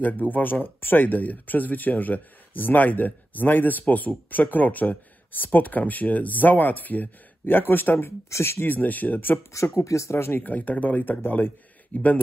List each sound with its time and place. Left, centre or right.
0.0 s speech: left
8.3 s speech: left
9.5 s speech: left
10.4 s speech: left